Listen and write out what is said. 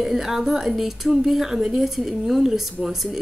الأعضاء اللي يتم بها عملية ال immune response.